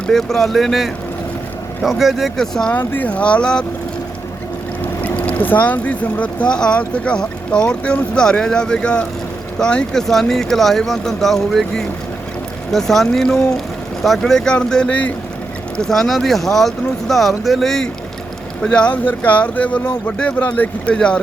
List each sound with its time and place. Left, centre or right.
0.1 s speech: centre
2.7 s speech: left
4.8 s speech: left
15.8 s speech: centre
18.6 s speech: centre